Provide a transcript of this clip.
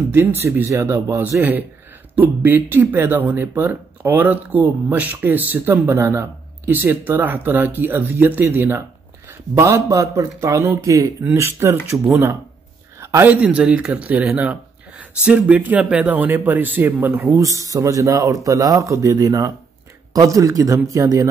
दिन से भी ज़्यादा वाज़ेह है, तो बेटी पैदा होने पर औरत को मश्क़ सितम बनाना, इसे तरह तरह की अज़ियतें देना, बात बात पर तानों के निश्तर चुभोना, आए दिन जलील करते रहना, सिर्फ बेटियां पैदा होने पर इसे मनहूस समझना और तलाक दे देना, कत्ल की धमकियां देना।